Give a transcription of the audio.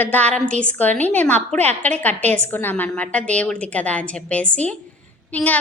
దారం తీసుకొని మేము అప్పుడు అక్కడే కట్టేసుకున్నాం అనమాట, దేవుడిది కదా అని చెప్పేసి. ఇంకా.